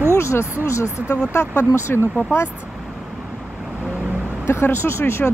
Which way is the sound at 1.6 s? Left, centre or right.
Left.